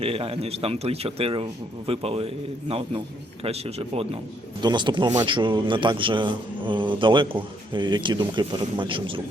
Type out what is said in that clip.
Аніж там 3-4 випали на одну. Краще вже по одному. До наступного матчу не так вже далеко. Які думки перед матчем з Рухом?